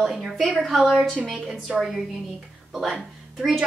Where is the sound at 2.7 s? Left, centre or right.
Centre.